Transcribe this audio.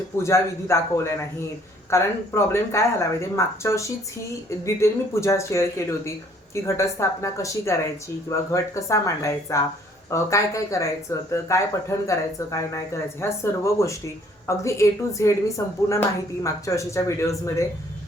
पूजा विधी दाखवल्या नाहीत. कारण प्रॉब्लेम काय झाला माहिती, मागच्या वर्षीच ही डिटेल मी पूजा शेअर केली होती की घटस्थापना कशी करायची किंवा घट कसा मांडायचा, काय काय करायचं, तर काय पठण करायचं, काय नाही करायचं, ह्या सर्व गोष्टी अगदी A to Z मी संपूर्ण माहिती मागच्या वर्षीच्या व्हिडिओजमध्ये.